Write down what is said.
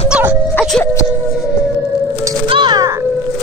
Oh, I tripped. Ah!